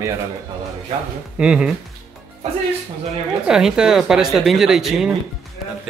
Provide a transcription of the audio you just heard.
Meio alaranjado, né? Uhum. Fazer isso, os alinhamentos. O carrinho parece estar bem direitinho, né? Tá.